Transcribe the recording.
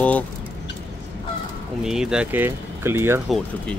वो उम्मीद है कि क्लियर हो चुकी।